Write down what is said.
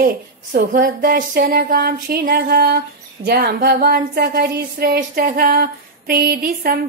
സുഹൃദ്ദർശനകാംക്ഷിണഃ ജാംബവാൻ സ ഹരിശ്രേഷ്ഠഃ പ്രീതിസം.